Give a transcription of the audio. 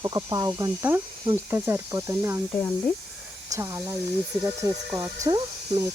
ఒక పావు గంట ఉంచితే సరిపోతుంది. అంతే అండి, చాలా ఈజీగా చేసుకోవచ్చు.